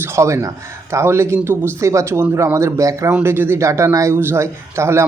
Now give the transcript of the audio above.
হবে না। তাহলে কিন্তু বুঝতেই পারছো বন্ধুরা, আমাদের ব্যাকগ্রাউন্ডে যদি ডাটা না ইউজ হয় তাহলে।